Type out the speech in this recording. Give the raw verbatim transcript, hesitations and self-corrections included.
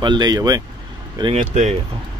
Par de ellos, ven. Miren este.